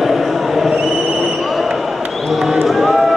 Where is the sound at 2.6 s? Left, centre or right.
Centre.